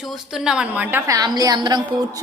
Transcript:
చూస్తున్నాం అనమాట. ఫ్యామిలీ అందరం.